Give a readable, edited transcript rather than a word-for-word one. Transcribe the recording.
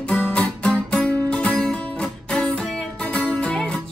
Acerca tu pecho.